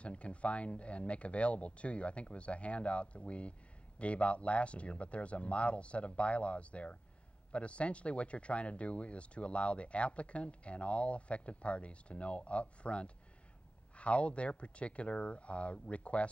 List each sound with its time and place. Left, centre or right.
0.0 s speech: left